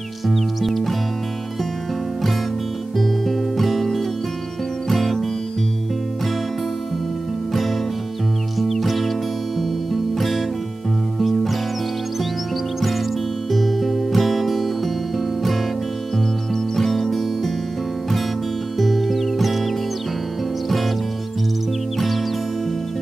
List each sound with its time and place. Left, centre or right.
0.3 s music: centre
3.0 s music: centre
7.5 s music: centre
10.1 s music: centre
13.5 s music: centre
16.7 s music: centre
18.8 s music: centre
21.9 s music: centre